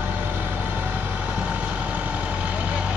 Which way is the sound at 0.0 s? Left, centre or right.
Right.